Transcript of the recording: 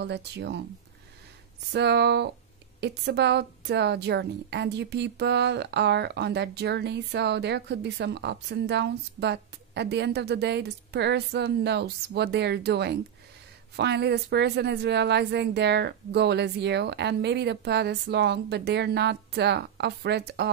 That you own. So it's about journey, and you people are on that journey, so there could be some ups and downs, but at the end of the day, this person knows what they're doing. Finally, this person is realizing their goal is you, and maybe the path is long, but they're not afraid.